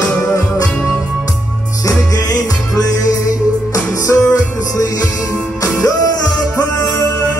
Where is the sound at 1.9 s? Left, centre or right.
Left.